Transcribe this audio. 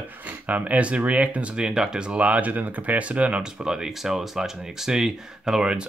As the reactance of the inductor is larger than the capacitor, and I'll just put like the XL is larger than the XC. In other words,